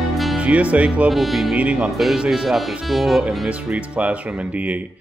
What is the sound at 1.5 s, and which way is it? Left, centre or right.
Speech, right.